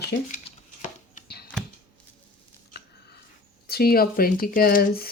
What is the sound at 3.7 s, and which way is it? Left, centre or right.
Speech, left.